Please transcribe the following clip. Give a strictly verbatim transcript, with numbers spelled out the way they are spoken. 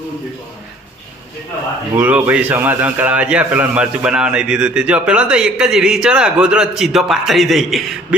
ભૂરો ભાઈ સમાધાન કરાવવા ગયા, પેલા મરચું બનાવવા નહીં દીધું તે. જો પેલો તો એક જ રીચ ગોદરો સીધો પાથરી દઈ.